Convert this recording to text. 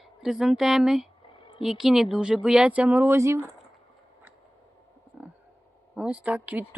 Хризантеми, які не дуже бояться морозів. Ось так квітують.